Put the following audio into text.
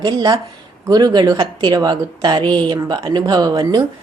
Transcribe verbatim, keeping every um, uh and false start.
ಗುರುಗಳು ಹತ್ತಿರವಾಗುತ್ತಾರೆ ಎಂಬ ಅನುಭವವನ್ನು.